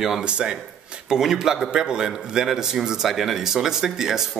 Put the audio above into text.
On the same. But when you plug the Pebble in, then it assumes its identity. So let's take the S4.